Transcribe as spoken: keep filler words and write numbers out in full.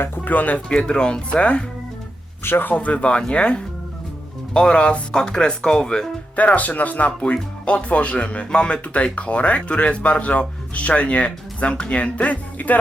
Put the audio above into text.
Kupione w Biedronce, przechowywanie oraz kod kreskowy. Teraz się nasz napój otworzymy. Mamy tutaj korek, który jest bardzo szczelnie zamknięty i teraz